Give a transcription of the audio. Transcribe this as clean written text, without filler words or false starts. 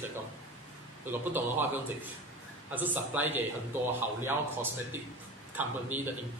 如果不懂的话不用紧，它是 supply 给很多好料 cosmetic company 的。